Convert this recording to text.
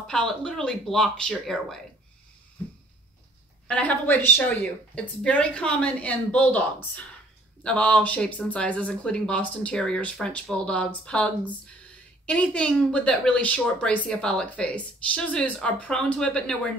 Palate literally blocks your airway. And I have a way to show you. It's very common in bulldogs of all shapes and sizes, including Boston Terriers, French Bulldogs, Pugs, anything with that really short brachycephalic face. Shih Tzus are prone to it, but nowhere